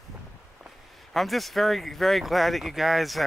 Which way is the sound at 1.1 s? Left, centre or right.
Centre.